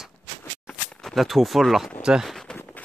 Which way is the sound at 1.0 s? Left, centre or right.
Centre.